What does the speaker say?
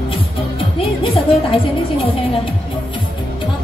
呢首歌要大聲啲先好聽嘅。